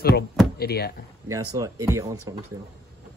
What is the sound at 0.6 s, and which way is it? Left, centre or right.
Speech, left.